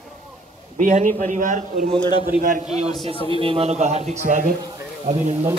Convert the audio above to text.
बिहानी परिवार और मुंदड़ा परिवार की ओर से सभी मेहमानों का हार्दिक स्वागत, अभिनंदन।